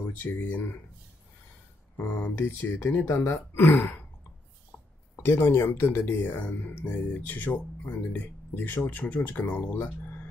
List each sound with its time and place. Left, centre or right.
0.1 s speech: left
2.0 s speech: left
5.2 s speech: left